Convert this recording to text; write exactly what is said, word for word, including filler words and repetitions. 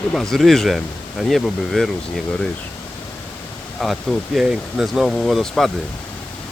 Chyba z ryżem, a nie, bo by wyrósł z niego ryż. A tu piękne znowu wodospady.